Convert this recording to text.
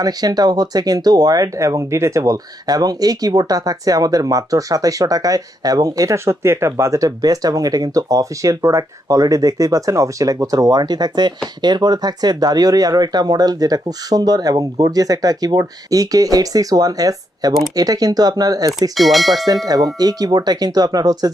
কানেকশনটাও হচ্ছে কিন্তু ওয়্যার্ড এবং ডিটেচেবল। এবং এই কিবোর্ডটা থাকছে আমাদের মাত্র 2700 টাকায় এবং এটা সত্যি একটা বাজেটে বেস্ট এবং এটা কিন্তু official product, already দেখতেই পাচ্ছেন অফিসিয়াল 1 বছর ওয়ারেন্টি থাকছে। এরপরে থাকছে দারিওরই আরো একটা মডেল যেটা খুব সুন্দর এবং গর্জিয়াস একটা keyboard EK861S এবং এটা কিন্তু আপনার 61% এবং এই কিবোর্ডটা কিন্তু আপনার হচ্ছে।